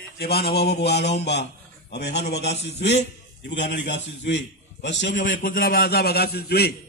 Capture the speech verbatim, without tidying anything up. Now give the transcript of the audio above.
Bana babo bwalomba babe hano bagasizwe, ibugana ligasizwe, basomye bekunzira baza bagasizwe.